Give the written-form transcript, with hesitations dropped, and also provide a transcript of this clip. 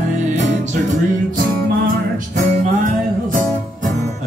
Lines or groups have marched for miles.